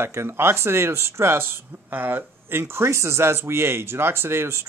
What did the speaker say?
Oxidative stress increases as we age, and oxidative